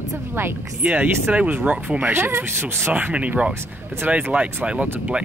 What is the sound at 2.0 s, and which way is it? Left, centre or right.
Speech, right.